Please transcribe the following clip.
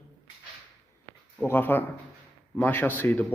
O kafa maşasıydı.